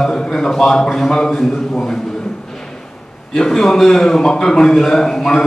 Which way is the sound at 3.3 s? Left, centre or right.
Centre.